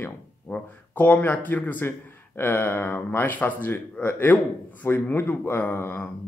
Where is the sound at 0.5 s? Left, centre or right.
Left.